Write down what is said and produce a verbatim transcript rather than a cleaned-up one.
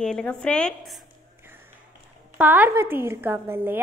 கேளுங்க ஃப்ரெண்ட்ஸ். பார்வதி இருக்காங்க இல்லையா?